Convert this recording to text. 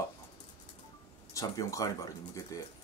チャンピオンカーニバルに向けて。